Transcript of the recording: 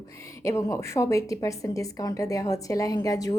এবং সব 80% ডিসকাউন্টে দেওয়া হচ্ছে। লেহেঙ্গা।